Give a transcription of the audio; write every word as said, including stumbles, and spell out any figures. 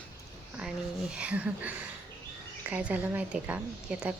आणि काय झालं माहिती आहे का, की आता.